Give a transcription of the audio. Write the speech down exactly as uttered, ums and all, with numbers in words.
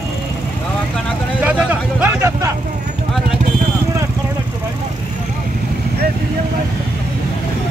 যা যা যা।